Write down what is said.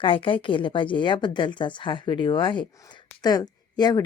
काय काय केलं पाहिजे याबद्दलचाच हा व्हिडिओ आहे. तर या व्हिडिओ.